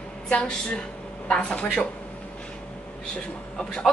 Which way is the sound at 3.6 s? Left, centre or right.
Centre.